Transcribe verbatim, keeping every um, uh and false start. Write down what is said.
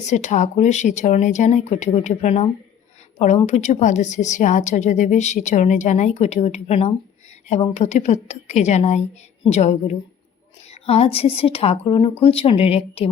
শ্রী ঠাকুরের শ্রীচরণে জানাই কোটি কোটি প্রণাম। পরম পূজ্য পাদ শ্রী শ্রী আচার্যদেবের শ্রীচরণে জানাই কোটি কোটি প্রণাম এবং প্রতি প্রত্যেককে জানাই জয়গুরু। আজ শ্রী শ্রী ঠাকুর অনুকূলচন্দ্রের একটি।